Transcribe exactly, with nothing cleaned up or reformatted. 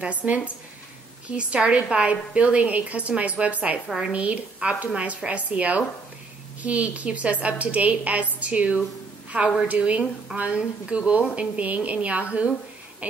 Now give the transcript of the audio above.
Investment. He started by building a customized website for our need, optimized for S E O. He keeps us up to date as to how we're doing on Google and Bing and Yahoo, and